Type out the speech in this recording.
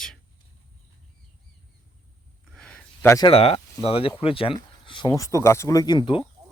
তাছাড়া দাদা যে খুলেছেন সমস্ত গাছগুলো কিন্তু।